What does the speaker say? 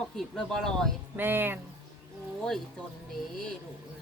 คลิปเลยบ่ลอย แม่น โอ้ย อีตนเด้ลูกเอ้ย